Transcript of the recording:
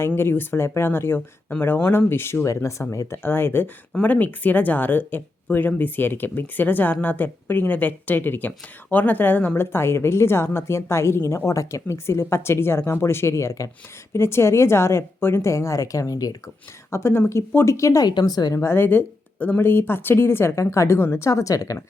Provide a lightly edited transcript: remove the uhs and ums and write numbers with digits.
ഭയങ്കര യൂസ്ഫുൾ. എപ്പോഴാണെന്നറിയോ? നമ്മുടെ ഓണം വിഷു വരുന്ന സമയത്ത്. അതായത് നമ്മുടെ മിക്സിയുടെ ജാറ് എപ്പോഴും ബിസി ആയിരിക്കും. മിക്സിയുടെ ജാറിനകത്ത് എപ്പോഴും ഇങ്ങനെ വെറ്റായിട്ടിരിക്കും. ഒരെണ്ണത്തിനകത്ത് നമ്മൾ തൈര്, വലിയ ജാറിനകത്ത് ഞാൻ തൈരിങ്ങനെ ഉടയ്ക്കും. മിക്സിയിൽ പച്ചടി ചേർക്കാൻ, പുളിശ്ശേരി ചേർക്കാൻ. പിന്നെ ചെറിയ ജാറ് എപ്പോഴും തേങ്ങ അരയ്ക്കാൻ വേണ്ടി എടുക്കും. അപ്പം നമുക്ക് ഈ പൊടിക്കേണ്ട ഐറ്റംസ് വരുമ്പോൾ, അതായത് നമ്മുടെ ഈ പച്ചടിയിൽ ചേർക്കാൻ കടുകൊന്ന് ചതച്ചെടുക്കണം.